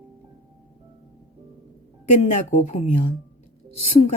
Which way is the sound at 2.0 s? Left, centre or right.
Left.